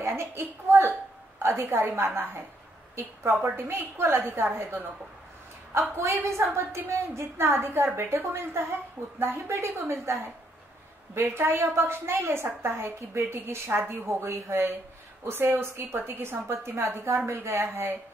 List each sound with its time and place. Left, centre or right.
0.0 s a woman's voice: right